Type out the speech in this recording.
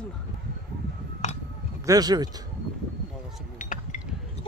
Gde živite?